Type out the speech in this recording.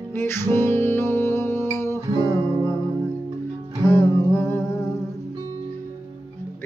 শূন্য হাওয়া হাওয়া।